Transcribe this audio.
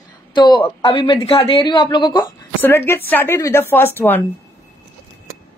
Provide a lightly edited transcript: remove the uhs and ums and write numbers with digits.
तो अभी मैं दिखा दे रही हूँ आप लोगों को। So let get started with the first one.